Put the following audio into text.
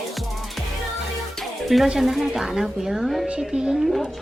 블러셔는 하나도 안 하고요. Shading.